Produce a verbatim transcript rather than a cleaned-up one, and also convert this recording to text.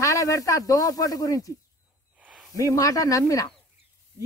చాలా పెడతా దోమపోటు గురించి మీ మాట నమ్మిన.